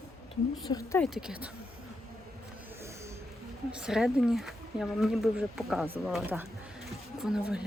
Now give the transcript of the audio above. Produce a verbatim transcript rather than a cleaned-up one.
Тому сорта й таке то. Всередині я вам ніби вже показувала, так, як воно виглядає.